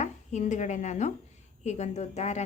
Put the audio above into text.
ಹಿಂದ್ಗಡೆ ನಾನು ಹೀಗೊಂದು ದಾರ.